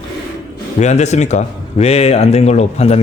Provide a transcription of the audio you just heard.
왜 안 됐습니까? 왜 안 된 걸로 판단이?